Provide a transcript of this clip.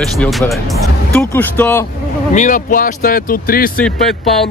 Ще ни отведе. Току-що мина плащането 35 паунда.